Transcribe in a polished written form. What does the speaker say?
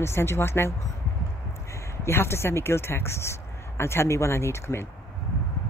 To send you what now? You have to send me guilt texts and tell me when I need to come in.